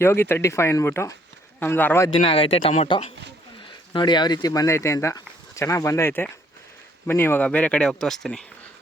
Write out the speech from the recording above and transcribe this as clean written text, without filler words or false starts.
ಯೋಗಿ 35 ಅಂದ್ಬಿಟ್ಟು ನಮ್ಮದು 60 ದಿನ ಆಗೈತೆ ಟೊಮೊಟೊ. ನೋಡಿ ಯಾವ ರೀತಿ ಬಂದೈತೆ ಅಂತ, ಚೆನ್ನಾಗಿ ಬಂದೈತೆ. ಬನ್ನಿ, ಇವಾಗ ಬೇರೆ ಕಡೆ ಹೋಗಿ ತೋರಿಸ್ತೀನಿ.